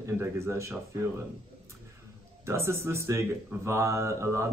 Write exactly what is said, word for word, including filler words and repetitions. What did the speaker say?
In der Gesellschaft führen. Das ist lustig, weil Aladdin